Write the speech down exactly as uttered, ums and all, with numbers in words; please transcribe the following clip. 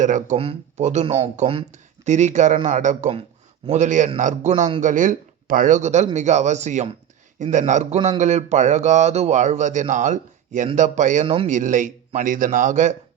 இரக்கம், பொது நோக்கம், திரிகரண அடக்கம் முதலிய நற்குணங்களில் பழகுதல் மிக அவசியம். இந்த நற்குணங்களில் பழகாது வாழ்வதனால் எந்த பயனும் இல்லை. மனிதனாக.